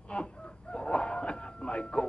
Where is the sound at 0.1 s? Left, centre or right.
Left.